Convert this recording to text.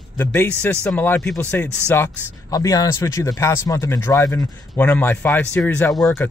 The base system, a lot of people say it sucks. I'll be honest with you, the past month I've been driving one of my 5 Series at work, a